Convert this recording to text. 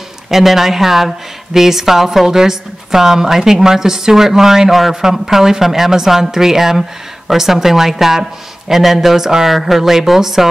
And then I have these file folders from, I think, Martha Stewart line, or probably from Amazon 3M or something like that. And then those are her labels. So.